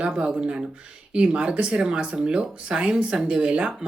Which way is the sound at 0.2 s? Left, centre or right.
Right.